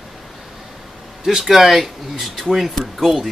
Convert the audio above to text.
This guy, he's a twin for Goldie.